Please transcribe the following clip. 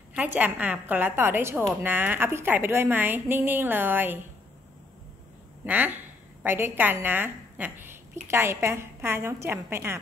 ให้แจ่มอาบก่อนแล้วต่อด้วยโฉบนะ เอาพี่ไก่ไปด้วยไหม นิ่งๆเลย นะ ไปด้วยกันนะพี่ไก่ไปพาน้องแจ่มไปอาบ